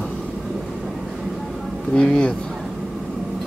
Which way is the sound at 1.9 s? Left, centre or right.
Centre.